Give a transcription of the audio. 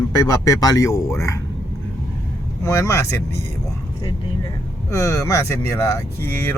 ไปแบบไปปาริโอนะ บ่แม่นมาเส้นนี้บ่ เส้นนี้แหละ เออ มาเส้นนี้ล่ะ ขี่